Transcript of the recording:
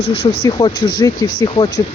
Що всі хочуть жити, всі хочуть.